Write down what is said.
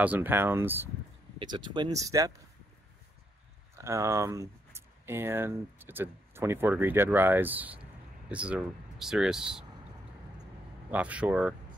Pounds. It's a twin step, and it's a 24-degree deadrise. This is a serious offshore.